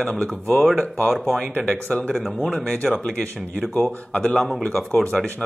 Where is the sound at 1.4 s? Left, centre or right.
Centre.